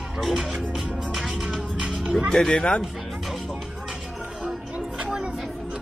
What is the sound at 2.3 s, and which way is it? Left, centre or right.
Speech, centre.